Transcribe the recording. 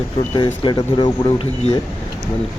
মেট্রোতে এসকেলেটার ধরে উপরে উঠে গিয়ে মানে।